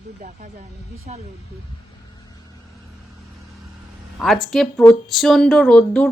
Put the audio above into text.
দেখা যায় না, বিশাল রোদ্দুর। আজকে প্রচণ্ড রোদ্দুর।